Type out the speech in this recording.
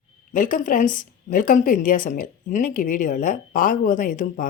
Welcome friends, welcome to India சமையல். இன்றைக்கி வீடியோவில் பாகுவதம் எதுவும்.